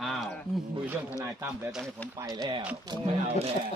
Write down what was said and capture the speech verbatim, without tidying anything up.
อ้าวคุยเรื่องทนายตั้มแล้วตอนนี้ผมไปแล้ว ผมไม่เอาแล้ว